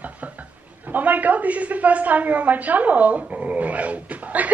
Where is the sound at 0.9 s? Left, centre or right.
Right.